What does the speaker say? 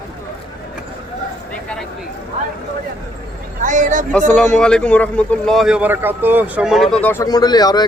আসসালামু আলাইকুম রহমতুল্লাহ বারাকাত। সম্মানিত দর্শক মণ্ডলী, আরো।